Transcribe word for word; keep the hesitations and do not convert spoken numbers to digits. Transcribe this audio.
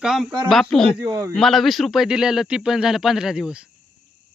काम करा बापू, मला वीस रुपये दिलेलं ती पण झालं पंधरा दिवस.